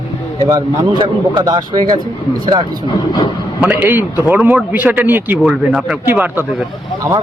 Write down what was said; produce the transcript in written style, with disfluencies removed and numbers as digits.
এবার মানুষ এখন বোকা দাস হয়ে গেছে, এছাড়া আর কিছু না। মানে এই ধর্মর বিষয়টা নিয়ে কি বলবেন, আপনার কি বার্তা দেবেন? আমার।